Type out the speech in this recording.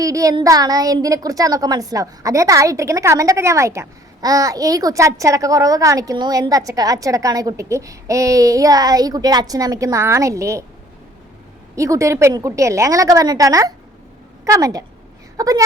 Video എന്താണ്, എന്തിനെക്കുറിച്ചാന്നൊക്കെ മനസ്സിലാവും. അതിനെ താഴെ ഇട്ടിരിക്കുന്ന കമന്റൊക്കെ ഞാൻ വായിക്കാം. ഈ കൊച്ചു അച്ചടക്ക കുറവ് കാണിക്കുന്നു, എന്ത് അച്ചടക്കമാണ് ഈ കുട്ടിക്ക്, ഈ കുട്ടിയുടെ അച്ഛനമ്മയ്ക്ക് നാണല്ലേ, ഈ കുട്ടി ഒരു പെൺകുട്ടിയല്ലേ, അങ്ങനെയൊക്കെ പറഞ്ഞിട്ടാണ് കമൻറ്റ്. അപ്പം ഞാൻ